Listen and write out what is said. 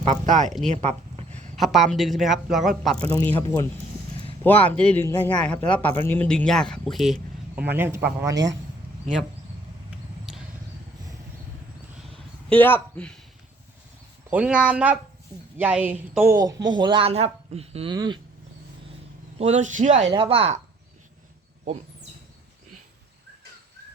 ปรับได้อันนี้ปรับ ถ้าปลามันดึงใช่ไหมครับ เราก็ปรับมาตรงนี้ครับทุกคน เพราะว่ามันจะได้ดึงง่ายๆครับ แต่ถ้าปรับแบบนี้มันดึงยากครับ โอเค ประมาณนี้จะปรับประมาณนี้ เนี่ยครับ นี่ครับ ผลงานครับ ใหญ่โตมโหฬารครับ ทุกคนต้องเชื่อเลยนะครับว่า ผม